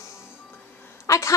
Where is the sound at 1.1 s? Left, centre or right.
Left.